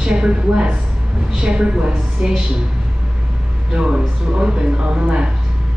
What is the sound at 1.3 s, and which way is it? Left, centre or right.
Speech, right.